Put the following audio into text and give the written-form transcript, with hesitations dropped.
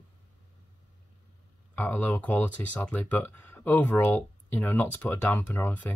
at a lower quality, sadly. But overall, you know, not to put a dampener on things.